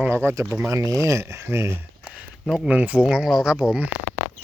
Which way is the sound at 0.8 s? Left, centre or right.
Right.